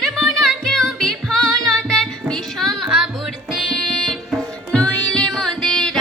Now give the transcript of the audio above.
না কেউ বিফলতার বিষম আবর্তে, নইলে মোদের।